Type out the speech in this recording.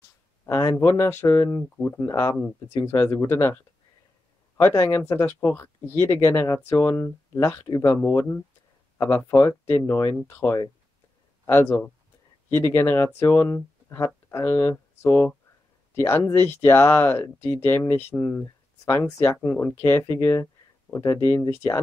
Einen wunderschönen guten Abend beziehungsweise gute Nacht. Heute ein ganz netter Spruch: Jede Generation lacht über Moden, aber folgt den neuen treu. Also, jede Generation hat so die Ansicht, ja, die dämlichen Zwangsjacken und Käfige, unter denen sich die